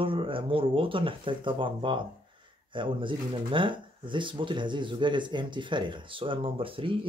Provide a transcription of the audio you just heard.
More water، نحتاج طبعا بعض أو المزيد من الماء. This bottle، هذه الزجاجة، is empty، فارغة. سؤال number 3.